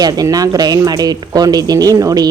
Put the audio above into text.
ಅದನ್ನು ಗ್ರೈಂಡ್ ಮಾಡಿ ಇಟ್ಕೊಂಡಿದ್ದೀನಿ ನೋಡಿ.